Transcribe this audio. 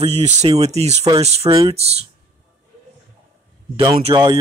You see with these first fruits, don't draw your